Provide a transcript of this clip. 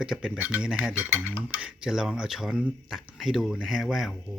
ก็จะเป็นแบบนี้นะฮะเดี๋ยวผมจะลองเอาช้อนตักให้ดูนะฮะว่าโอ้โห